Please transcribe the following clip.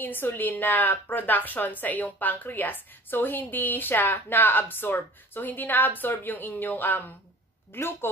Insulin na production sa iyong pancreas. So, hindi siya na-absorb. So, hindi na-absorb yung inyong glucose.